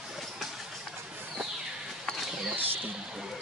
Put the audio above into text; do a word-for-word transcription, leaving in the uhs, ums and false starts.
Steam.